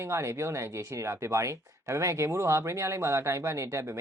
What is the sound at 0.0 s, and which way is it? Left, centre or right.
Speech, right.